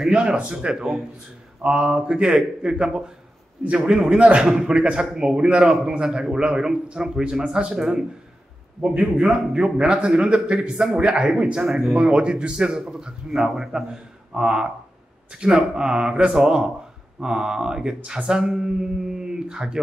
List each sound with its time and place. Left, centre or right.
0.1 s a man's voice: centre
9.2 s a man's voice: centre